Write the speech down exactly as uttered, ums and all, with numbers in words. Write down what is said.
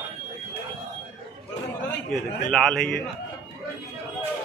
ये देखिए लाल है ये।